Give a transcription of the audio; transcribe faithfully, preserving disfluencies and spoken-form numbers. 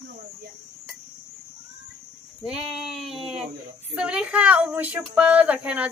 นี่ สวัสดีค่ะโอมูชูเปอร์จากแคนา。